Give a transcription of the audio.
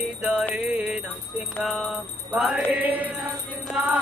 Bae na senga, bae na senga.